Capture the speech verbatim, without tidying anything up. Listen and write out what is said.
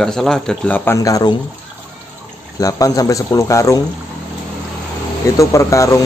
Nggak salah ada delapan karung, delapan sampai sepuluh karung. Itu per karung.